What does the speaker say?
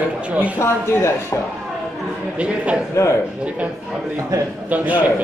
You can't do that shot. Yeah, you can. No. You can. I believe you. Don't ship it.